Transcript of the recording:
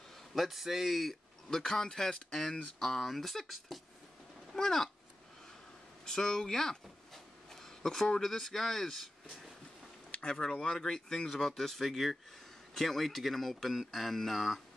Let's say the contest ends on the 6th. Why not? So, yeah. Look forward to this, guys. I've heard a lot of great things about this figure. Can't wait to get him open and